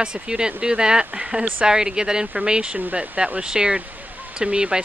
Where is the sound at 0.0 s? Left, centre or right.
Centre.